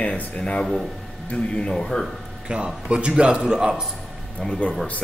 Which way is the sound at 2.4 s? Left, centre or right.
Centre.